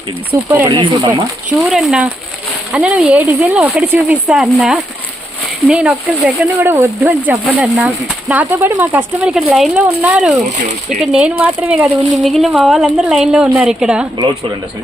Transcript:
Super అన్న, super. Sure అన్న. అన్న, నువ్వు ఏ డిజైన్ లో ఒకటి చూపిస్తా అన్నా, నేను ఒక్క సెకండ్ కూడా వద్దు అని చెప్పనన్నా. నాతో పాటు మా కస్టమర్ ఇక్కడ లైన్ లో ఉన్నారు. ఇక్కడ నేను మాత్రమే కాదు ఉంది, మిగిలిన మా వాళ్ళందరూ లైన్ లో ఉన్నారు ఇక్కడ. బ్లౌజ్ చూడండి అసలు.